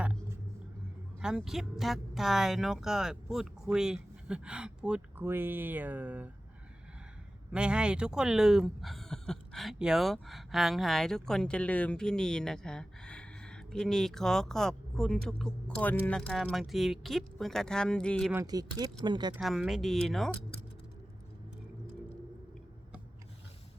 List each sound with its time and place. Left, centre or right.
0.0 s vehicle: centre
1.2 s speech: centre
7.5 s speech: centre
18.3 s speech: centre
19.4 s speech: centre